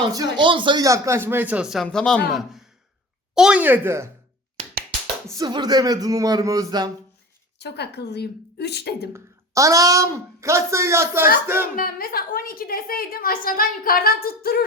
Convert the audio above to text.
Şimdi 10 sayı yaklaşmaya çalışacağım, tamam mı? 17. 0 demedin umarım Özlem. Çok akıllıyım. 3 dedim. Anam, kaç sayı yaklaştım? Ben mesela 12 deseydim aşağıdan yukarıdan tuttururdum.